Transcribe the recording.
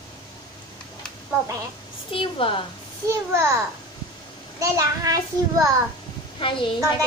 Màu bạc. Silver. Silver. Đây là hai silver. Hai gì? Còn hai.